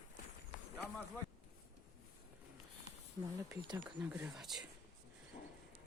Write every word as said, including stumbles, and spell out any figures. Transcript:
Bo lepiej tak nagrywać.